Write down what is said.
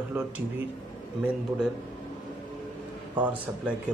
হলো টিভির মেন বোর্ডের পাওয়ার সাপ্লাই।